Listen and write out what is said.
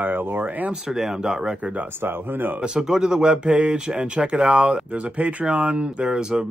Or amsterdam.record.style, who knows? So go to the webpage and check it out. There's a Patreon, there's a